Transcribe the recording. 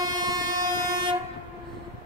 (no speech)